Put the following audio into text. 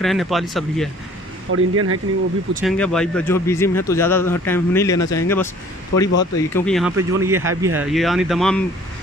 रहे हैं नेपाली सब ही है और इंडियन है कि नहीं वो भी पूछेंगे। भाई जो बिजी में है तो ज़्यादा टाइम हम नहीं लेना चाहेंगे, बस थोड़ी बहुत, क्योंकि यहाँ पे जो ये है भी है, ये यानी दमाम।